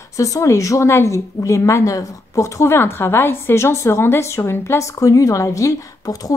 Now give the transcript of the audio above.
Ce sont les journaliers ou les manœuvres. Pour trouver un travail, ces gens se rendaient sur une place connue dans la ville pour trouver.